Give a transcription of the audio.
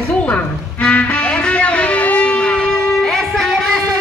Uma. Essa é ótima. Essa começa.